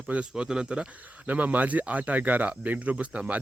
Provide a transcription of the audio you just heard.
ಅಂದರೆ ಸೋತ ನಂತರ ನಮ್ಮ ಮಾಜಿ ಆಟಗಾರ, ಬೆಂಗಳೂರು ಬುಲ್ಸ್ನ ಮಾಜಿ.